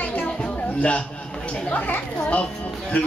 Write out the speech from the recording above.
Dạ. Không.